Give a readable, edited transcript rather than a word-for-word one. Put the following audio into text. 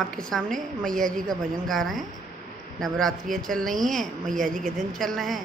आपके सामने मैया जी का भजन गा रहे हैं। नवरात्रियाँ चल रही हैं, मैया जी के दिन चल रहे हैं।